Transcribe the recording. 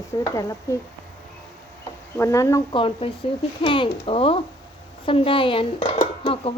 ซื้อแต่ละพริก วันนั้นน้องกรไปซื้อพริกแห้ง โอ้ ซ้ำได้อัน เฮาก็